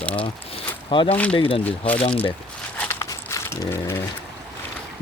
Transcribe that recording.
화장백이라는 데 화장백. 예.